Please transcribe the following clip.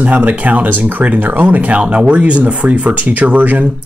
Have an account as in creating their own account. Now we're using the free for teacher version.